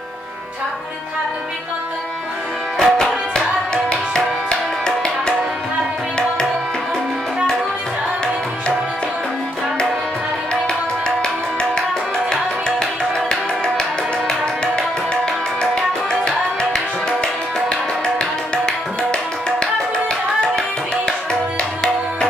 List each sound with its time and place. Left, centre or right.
2.8 s music: centre
10.5 s music: centre
20.3 s music: centre